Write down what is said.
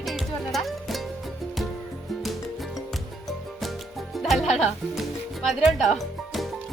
Taste പറഞ്ഞടാ. നല്ലാണോ? മധുരം ഉണ്ടോ?